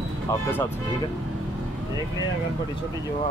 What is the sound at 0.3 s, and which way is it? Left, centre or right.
Speech, centre.